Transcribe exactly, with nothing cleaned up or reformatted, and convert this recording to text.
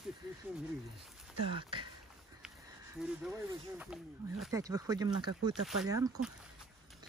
Так. Говорю, давай возьмем пельмени. Опять выходим на какую-то полянку.